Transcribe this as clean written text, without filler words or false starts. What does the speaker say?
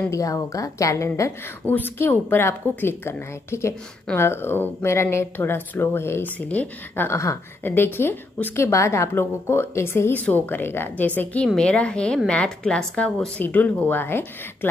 दिया होगा कैलेंडर, उसके ऊपर आपको क्लिक करना है, ठीक है। मेरा नेट थोड़ा स्लो है इसीलिए हाँ देखिए उसके बाद आप लोगों को ऐसे ही शो करेगा। जैसे कि मेरा है मैथ क्लास का वो शेड्यूल हुआ है।